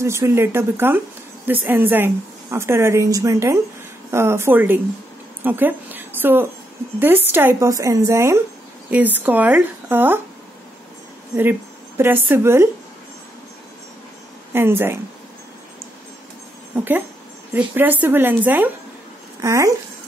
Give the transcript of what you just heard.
Which will later become this enzyme after arrangement and folding. Okay, so this type of enzyme is called a repressible enzyme. Okay, repressible enzyme and